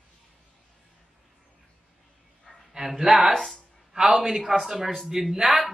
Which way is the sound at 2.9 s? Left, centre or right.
Centre.